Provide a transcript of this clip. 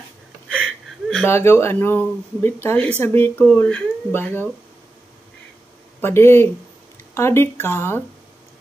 Bagaw ano, bitali sa Bicol. Bagaw. Pade, adik ka?